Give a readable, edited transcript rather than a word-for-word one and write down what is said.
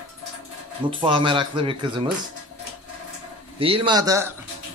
Mutfağa meraklı bir kızımız. Değil mi Ada?